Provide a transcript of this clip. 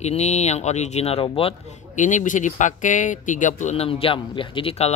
Ini yang original robot. Ini bisa dipakai 36 jam ya. Jadi kalau